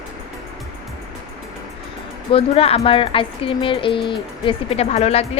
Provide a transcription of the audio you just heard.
বন্ধুরা, আমার আইসক্রিমের এই রেসিপিটা ভালো লাগলে।